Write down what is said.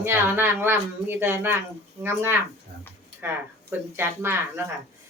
ยาวนางรำมีแต่นางงาม ครับ ๆค่ะเพิ่นจัดมาเนาะค่ะ